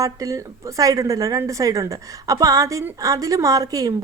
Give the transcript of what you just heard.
പാർട്ടിൽ സൈഡുണ്ടല്ലോ, രണ്ട് സൈഡുണ്ട്. അപ്പോൾ അതിൽ മാർക്ക് ചെയ്യുമ്പോൾ.